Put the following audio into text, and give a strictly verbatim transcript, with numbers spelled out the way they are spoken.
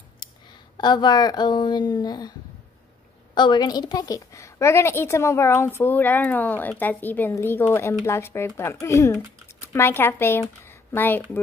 Of our own. Oh, we're gonna eat a pancake. We're gonna eat some of our own food. I don't know if that's even legal in Bloxburg, but my cafe, my